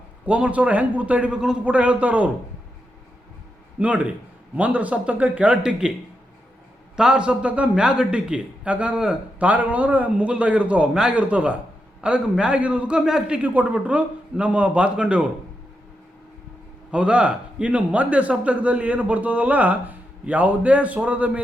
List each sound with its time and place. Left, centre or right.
0.3 s a man's voice: centre
3.8 s a man's voice: centre
6.9 s a man's voice: centre
16.9 s a man's voice: centre